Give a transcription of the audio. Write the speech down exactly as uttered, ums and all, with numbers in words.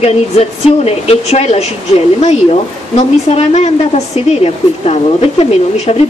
Organizzazione, e cioè la C G I L, ma io non mi sarei mai andata a sedere a quel tavolo, perché a me non mi ci avrebbe